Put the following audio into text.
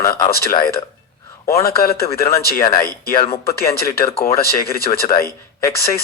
അറസ്റ്റിലായത്. ഓണക്കാലത്ത് വിതരണം ചെയ്യാനായി ഇയാൾ 35 ലിറ്റർ കോട ശേഖരിച്ചു വെച്ചതായി എക്സൈസ്.